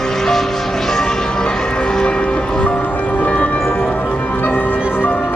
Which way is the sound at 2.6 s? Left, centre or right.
Left.